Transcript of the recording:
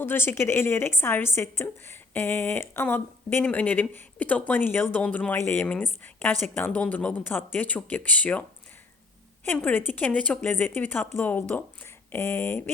Pudra şekeri eleyerek servis ettim. Ama benim önerim bir top vanilyalı dondurmayla yemeniz. Gerçekten dondurma bu tatlıya çok yakışıyor. Hem pratik hem de çok lezzetli bir tatlı oldu.